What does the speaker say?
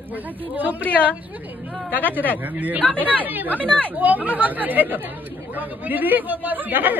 সুপ্রিয়া দেখাচ্ছে, দেখ। এই তো। দিদি দেখা।